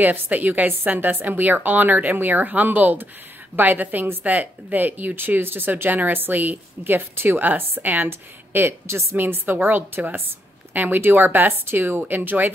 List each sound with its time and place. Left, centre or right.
0.0 s speech: right
8.1 s speech: right